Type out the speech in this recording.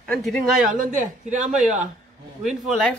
ཨ་ནི་དེ་རིང་ང་ཡོད་བློ་འདས་དེ་རིང་ཨ་མ་ཡོད། Win for life.